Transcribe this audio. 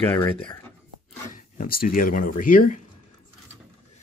Guy right there. Let's do the other one over here.